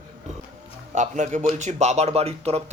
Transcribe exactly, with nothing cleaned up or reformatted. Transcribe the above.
আপনাকে বলছি, বাবার বাড়ির তরফ।